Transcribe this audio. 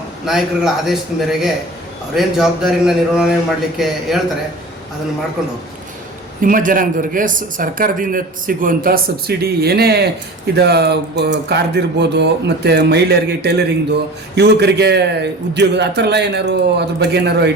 ನಾಯಕರುಗಳ ಆದೇಶದ ಮೇರೆಗೆ ಅವ್ರೇನು ಜವಾಬ್ದಾರಿನ ನಿರ್ವಹಣೆ ಮಾಡಲಿಕ್ಕೆ ಹೇಳ್ತಾರೆ, ಅದನ್ನು ಮಾಡ್ಕೊಂಡು ಹೋಗ್ತೀವಿ. ನಿಮ್ಮ ಜನಾಂಗದವ್ರಿಗೆ ಸರ್ಕಾರದಿಂದ ಸಿಗುವಂಥ ಸಬ್ಸಿಡಿ ಏನೇ ಇದ ಕಾರ್ದಿರ್ಬೋದು, ಮತ್ತು ಮಹಿಳೆಯರಿಗೆ ಟೈಲರಿಂಗ್ದು, ಯುವಕರಿಗೆ ಉದ್ಯೋಗ, ಆ ಥರ ಎಲ್ಲ ಏನಾದ್ರು ಅದ್ರ ಬಗ್ಗೆ ಏನಾದ್ರು.